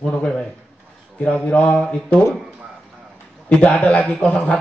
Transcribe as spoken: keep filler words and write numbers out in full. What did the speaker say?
Ngono kuwi wae. Kira-kira itu tidak ada lagi nol satu.